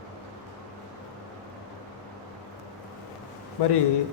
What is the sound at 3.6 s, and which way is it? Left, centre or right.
Speech, left.